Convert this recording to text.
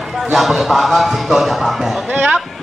อย่าเปิดปากครับสิงโตอย่าปากแบะ โอเคครับ